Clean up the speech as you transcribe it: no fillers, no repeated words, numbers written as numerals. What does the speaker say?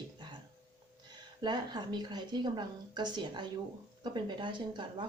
นะคะ และหากมีใครที่กำลังเกษียณอายุก็เป็นไปได้เช่นกันว่า